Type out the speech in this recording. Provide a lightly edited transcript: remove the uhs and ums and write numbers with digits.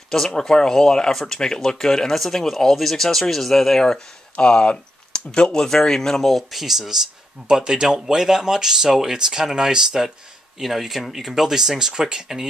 Doesn't require a whole lot of effort to make it look good, and that's the thing with all of these accessories, is that they are built with very minimal pieces, but they don't weigh that much, so it's kind of nice that you can build these things quick and